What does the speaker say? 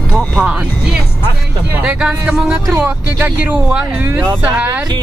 Achterbahn. Det är ganska många tråkiga gråa hus så här.